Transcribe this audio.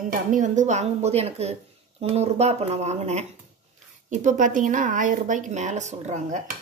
இந்த அம்மி வந்து வாங்கும்போது எனக்கு 300 ரூபாய் அப்போ நான் வாங்கினேன். இப்போ பார்த்தீங்கன்னா 1000 ரூபாய்க்கு மேலே சொல்கிறாங்க.